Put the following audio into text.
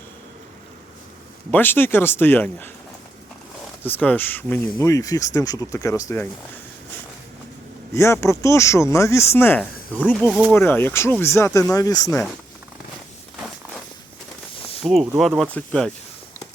Бачите, яке розстояння? Ти скажеш мені, ну і фіг з тим, що тут таке розстояння. Я про те, що навісне, грубо говоря, якщо взяти навісне, плуг 2,25.